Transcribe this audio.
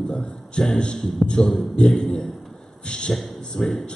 Ciężki, buciory, biegnie, wściekły, zły.